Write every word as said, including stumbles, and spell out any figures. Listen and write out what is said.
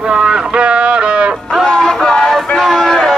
Lives Matter. Black Lives Matter.